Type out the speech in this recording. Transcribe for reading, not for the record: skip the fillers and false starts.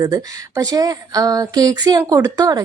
പക്ഷേ കേക്ക്സ് ഞാൻ കൊടുത്തു തുടങ്ങി.